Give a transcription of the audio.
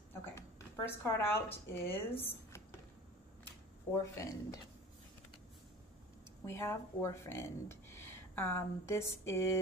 Okay, first card out is Orphaned. We have Orphaned. This